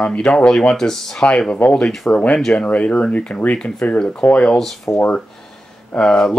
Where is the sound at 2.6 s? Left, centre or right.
Left.